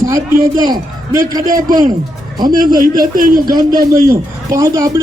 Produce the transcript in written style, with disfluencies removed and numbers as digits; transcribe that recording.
સાથ દિયો તા ને કડે પણ હંમેશા હિતે હિતે ગાંધા में પણ તો આપણે.